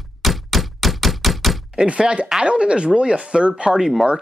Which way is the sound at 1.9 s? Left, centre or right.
Right.